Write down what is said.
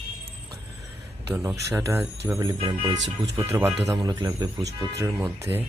তো নকশাটা কীভাবে লিখবেন আমি বলছি। ভুজপত্র বাধ্যতামূলক লাগবে। ভুজপত্রের মধ্যে